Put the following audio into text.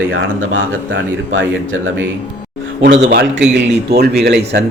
ஆனந்தமாகத்தான் இருப்பாய் என் செல்லமே. உனது வாழ்க்கையில் நீ தோல்விகளை